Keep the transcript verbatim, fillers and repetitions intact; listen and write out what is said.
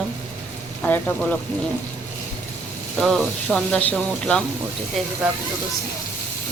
আর একটা ব্লক নিয়ে। তো সন্ধ্যার সময় উঠলাম, উঠে দেখি বাবলু।